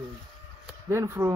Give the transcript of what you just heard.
Then from.